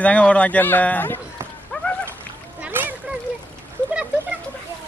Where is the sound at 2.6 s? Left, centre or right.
Right.